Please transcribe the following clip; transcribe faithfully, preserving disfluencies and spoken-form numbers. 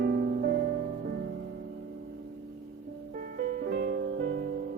(no speech)